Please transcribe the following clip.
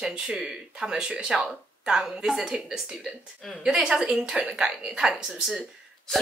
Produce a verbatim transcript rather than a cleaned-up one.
先去他们学校当 visiting 的 student，嗯，有点像是 intern 的概念，看你是不是。